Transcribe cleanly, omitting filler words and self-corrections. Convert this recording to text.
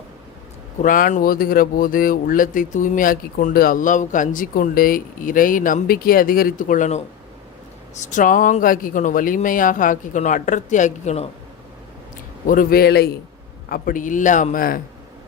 குர்ஆன் ஓதுகிற போது உள்ளத்தை தூய்மையாக்கி கொண்டு அல்லாஹ்வுக்கு அஞ்சி கொண்டு இறை நம்பிக்கையை அதிகரித்து கொள்ளணும். ஸ்ட்ராங் ஆக்கிக்கணும், வலிமையாக ஆக்கிக்கணும், அடர்த்தி ஆக்கிக்கணும். ஒரு வேளை அப்படி இல்லாமல்.